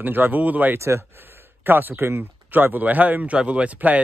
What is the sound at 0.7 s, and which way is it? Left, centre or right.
Speech, right.